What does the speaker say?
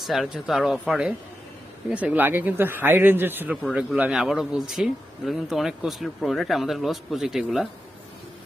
আর যেহেতু আরো অফারে, ঠিক আছে। এগুলো আগে কিন্তু হাই রেঞ্জের ছিল প্রোডাক্টগুলো, আমি আবারও বলছি, এগুলো কিন্তু অনেক কস্টলি প্রোডাক্ট, আমাদের লস প্রজেক্ট এগুলা।